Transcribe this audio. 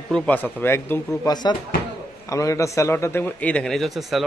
পুরো 5 হাত হবে, একদম পুরো 5 হাত। আমরা এটা সালোয়ারটা দেখবো। এই দেখেন, এই যে হচ্ছে সালোয়ার।